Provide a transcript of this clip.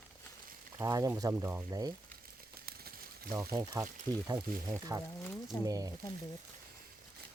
ขายังบ่ซ้ำดอกได ดอกแฮงคัก พี่ทั้งพี่แฮงคัก เดี๋ยว แม่ ท่านเบิด